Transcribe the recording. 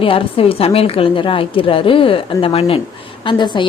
அரசவை சமையல் கலைஞராக ஆக்கிறாரு அந்த மன்னன். அந்த.